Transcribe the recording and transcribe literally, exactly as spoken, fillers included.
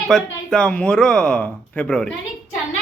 ಇಪ್ಪತ್ತ ಮೂರು ಫೆಬ್ರವರಿ. ನನಗೆ ಚೆನ್ನಾಗಿ.